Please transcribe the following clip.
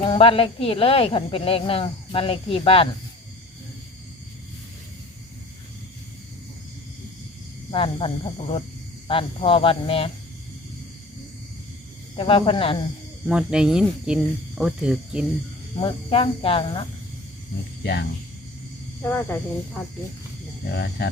บ้านเลขที่เลยคันเป็นเลขหนึ่งบ้านเลขที่บ้าน บ้านบรรพบุรุษบ้านพ่อบ้านแม่ แต่ว่าเพิ่นอัน หมดได้ยินกิน โอถือกิน มึกจ้างจางๆเนาะ มึกจาง แต่ว่าก็เห็นชัดอยู่ แต่ว่าชัด